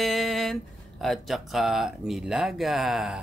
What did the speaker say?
At saka nilaga.